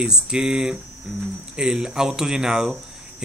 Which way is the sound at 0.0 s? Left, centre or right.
Centre.